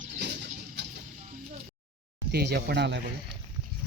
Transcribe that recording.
तेजा पण आलाय बघा.